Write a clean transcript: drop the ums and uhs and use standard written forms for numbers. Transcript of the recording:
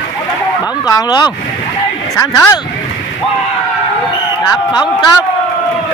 Bóng còn luôn. Sang thứ. Đạp bóng tốt.